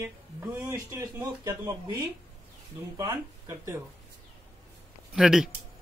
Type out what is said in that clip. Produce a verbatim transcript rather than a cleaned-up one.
Do you still smoke? क्या तुम अब भी धूम्रपान करते हो? रेडी।